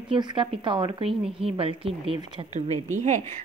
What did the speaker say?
कि उसका पिता और कोई नहीं बल्कि देव चतुर्वेदी है।